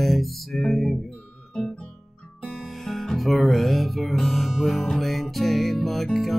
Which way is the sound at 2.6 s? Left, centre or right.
Centre.